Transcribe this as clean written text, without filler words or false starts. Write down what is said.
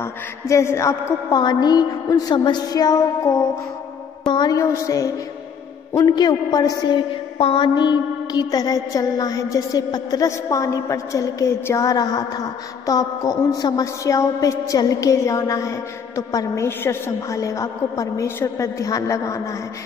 जैसे आपको पानी उन समस्याओं को, बीमारियों से, उनके ऊपर से पानी की तरह चलना है। जैसे पतरस पानी पर चल के जा रहा था, तो आपको उन समस्याओं पे चल के जाना है, तो परमेश्वर संभालेगा। आपको परमेश्वर पर ध्यान लगाना है।